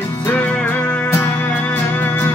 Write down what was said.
Turn.